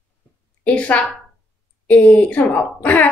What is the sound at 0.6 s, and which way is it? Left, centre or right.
A woman's voice, left.